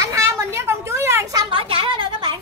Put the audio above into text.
Anh hai mình với con chuối với ăn xong bỏ chạy hết rồi các bạn.